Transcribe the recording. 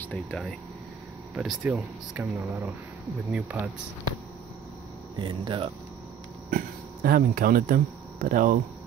They die, but it's coming a lot of with new pots, and I haven't counted them, but I'll